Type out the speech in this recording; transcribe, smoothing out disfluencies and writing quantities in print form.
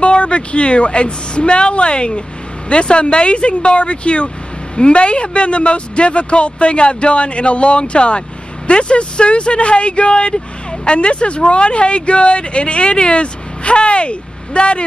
Barbecue and smelling this amazing barbecue may have been the most difficult thing I've done in a long time. This is Susan Haygood, and this is Ron Haygood, and it is, hey, that is.